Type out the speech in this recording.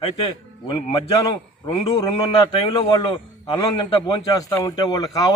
అయితే మధ్యాహ్నం 2, 2:30 టైంలో వాళ్ళు అన్నం తింటా భోజనం చేస్తూ ఉంటే వాళ్ళు.